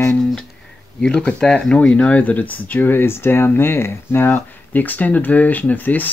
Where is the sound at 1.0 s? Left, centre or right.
Centre; by 6.1 s left.